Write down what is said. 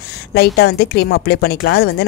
லைட்டாக வந்து cream apply பண்ணிக்கலாம். அது வந்து